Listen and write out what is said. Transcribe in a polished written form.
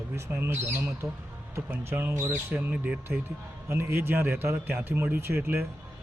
26માં એમનો જન્મ હતો, તો 95 વર્ષે એમની ડેથ થઈ હતી અને એ જ્યાં રહેતા હતા ત્યાંથી મળ્યું છે એટલે.